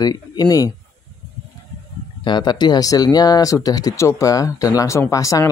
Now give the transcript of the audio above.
Ini. Nah, tadi hasilnya sudah dicoba dan langsung pasang.